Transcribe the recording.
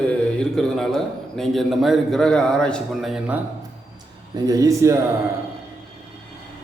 இருக்கிறதுனால நீங்கள் இந்த மாதிரி கிரக ஆராய்ச்சி பண்ணீங்கன்னா நீங்கள் ஈஸியாக.